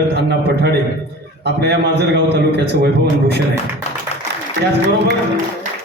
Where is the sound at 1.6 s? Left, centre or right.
Right.